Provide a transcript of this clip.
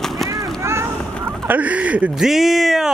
Damn.